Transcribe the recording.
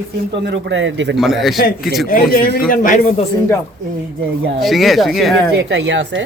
সিমটমের উপরে ডিপেন্ড মানে কিছু এই যে আমেরিকান ভাইয়ের মতো সিমটম। এই যে ইয়া শিঙে, শিঙে। যে একটা ইয়া আছে।